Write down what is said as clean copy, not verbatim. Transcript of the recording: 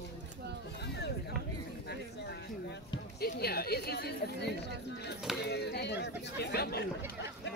Yeah, it is gumbo.